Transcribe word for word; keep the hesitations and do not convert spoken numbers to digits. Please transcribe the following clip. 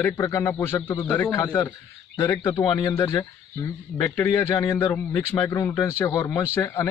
દરેક પ્રકારના પોષક તત્વો, દરેક ખાતર, દરેક તત્વો આની અંદર છે. બેક્ટેરિયા છે આની અંદર, મિક્સ માઇક્રોન્યુટ્રન્સ છે, હોર્મોન્સ છે અને.